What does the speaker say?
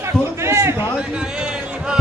Toda velocidade.